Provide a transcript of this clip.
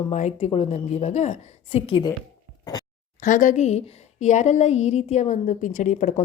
ಮಾಹಿತಿಗಳು ನಮಗಿವಾಗ ಸಿಕ್ಕಿದೆ. ಹಾಗಾಗಿ ಯಾರೆಲ್ಲ ಈ ರೀತಿಯ ಒಂದು ಪಿಂಚಣಿ ಪಡ್ಕೊಂಡು.